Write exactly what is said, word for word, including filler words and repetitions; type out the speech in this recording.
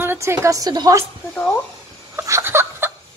Wanna take us to the hospital?